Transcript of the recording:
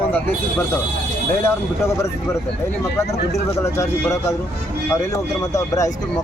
ಒಂದು 15 ಸೀಟ್ ಬರ್ತವೆ. ಡೈಲಿ ಅವ್ರನ್ನ ಬಿಟ್ಟೋಗೋ ಪರಿಸ್ಥಿತಿ ಬರುತ್ತೆ. ಡೈಲಿ ಮಕ್ಕಳ ಹತ್ರ ದುಡ್ಡು ಇರಬೇಕಲ್ಲ ಚಾರ್ಜಿಗೆ ಬರೋಕ್ಕಾದ್ರು. ಅವ್ರು ಎಲ್ಲಿ ಹೋಗ್ತಾರೆ? ಮತ್ತು ಅವ್ರು ಬರೀ ಹೈಸ್ಕೂಲ್.